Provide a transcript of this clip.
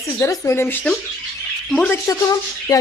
Sizlere söylemiştim. Buradaki takımım yani.